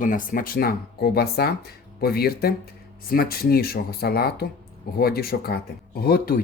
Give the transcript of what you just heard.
Вона смачна ковбаса, повірте, смачнішого салату годі шукати. Готуйте.